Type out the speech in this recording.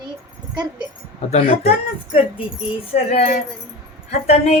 करते. हाताने. हातानच करते ती सरळ हाताने.